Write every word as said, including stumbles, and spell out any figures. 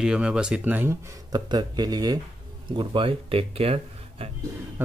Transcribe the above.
Video में बस इतना ही, तब तक के लिए good bye, take care.